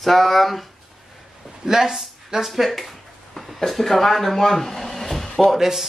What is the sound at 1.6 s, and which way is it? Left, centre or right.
Speech, centre.